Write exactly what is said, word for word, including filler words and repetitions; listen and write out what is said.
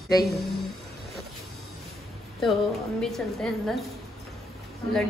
गई। तो हम भी चलते हैं अंदर। लड्डू।